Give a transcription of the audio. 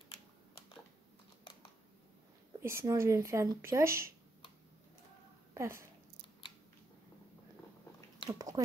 Et sinon, je vais me faire une pioche. Paf. Oh, pourquoi?